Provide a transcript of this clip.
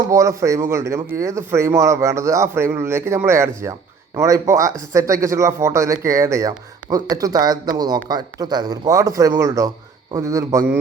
പോലെ ഫ്രെയിമുകളുണ്ട്. നമുക്ക് ഏത് ഫ്രെയിമാണോ വേണ്ടത് ആ ഫ്രെയിമിനുള്ളിലേക്ക് നമ്മൾ ആഡ് ചെയ്യാം. നമ്മളിപ്പോൾ സെറ്റാക്കി വെച്ചിട്ടുള്ള ഫോട്ടോ അതിലേക്ക് ആഡ് ചെയ്യാം. അപ്പോൾ ഏറ്റവും താഴത്ത് നമുക്ക് നോക്കാം. ഏറ്റവും താഴത്ത് ഒരുപാട് ഫ്രെയിമുകളുണ്ടോ. അപ്പോൾ ഇതൊരു ഭംഗി.